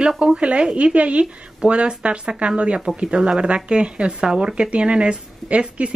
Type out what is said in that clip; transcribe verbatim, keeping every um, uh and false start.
Lo congelé y de allí puedo estar sacando de a poquitos. La verdad que el sabor que tienen es exquisito.